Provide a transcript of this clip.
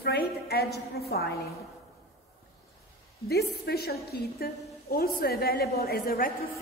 Straight edge profiling. This special kit, also available as a retrofit.